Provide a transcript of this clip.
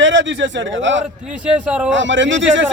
వేరే తీసేశాడు కదా. ఎవరు తీసేశారు? మరి ఎందుకు తీసేశారు?